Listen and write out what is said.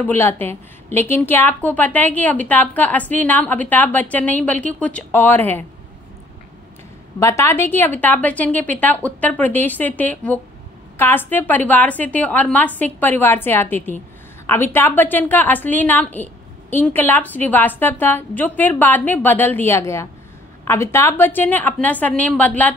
बुलाते हैं। लेकिन क्या आपको पता है कि अमिताभ का असली नाम अमिताभ बच्चन नहीं बल्कि कुछ और है। बता दें कि अमिताभ बच्चन के पिता उत्तर प्रदेश से थे, वो कास्ते परिवार से थे और मां सिख परिवार से आती थी। अमिताभ बच्चन का असली नाम इंकलाब श्रीवास्तव था, जो फिर बाद में बदल दिया गया। अमिताभ बच्चन ने अपना सरनेम बदला।